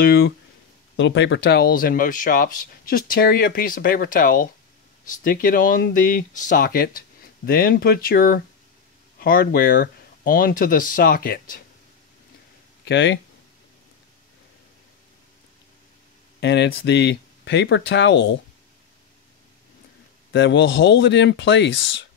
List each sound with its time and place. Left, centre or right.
0.0 s speech: left
12.8 s speech: left
16.3 s speech: left
20.3 s speech: left